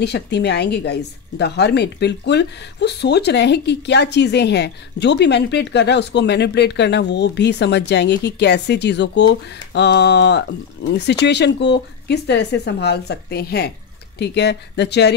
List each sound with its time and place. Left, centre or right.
0.0 s a woman's voice: left